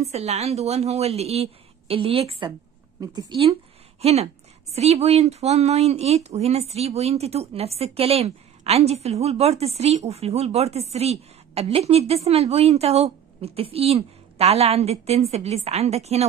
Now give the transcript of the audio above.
اللي عنده 1 هو اللي إيه؟ اللي يكسب. متفقين؟ هنا 3.198 وهنا 3.2، نفس الكلام. عندي في ال whole part 3 وفي ال whole part 3، قابلتني ال decimal point اهو. متفقين؟ تعالى عند ال tens place، عندك هنا.